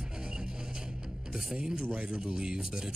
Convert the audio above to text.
The famed writer believes that a